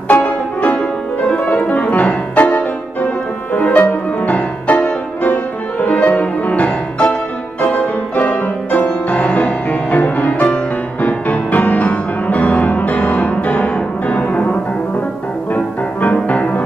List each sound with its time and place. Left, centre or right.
0.2 s music: left
3.5 s music: left
15.5 s music: left